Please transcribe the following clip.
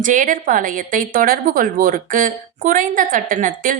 ஜேடர்பாளையத்தை தொடர்பு கொள்வோருக்கு குறைந்த கட்டணத்தில்.